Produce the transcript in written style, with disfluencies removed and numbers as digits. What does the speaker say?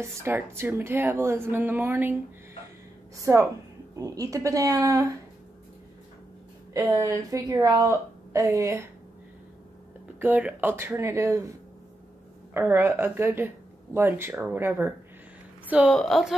Starts your metabolism in the morning. So, eat the banana and figure out a good alternative or a good lunch or whatever. So I'll tell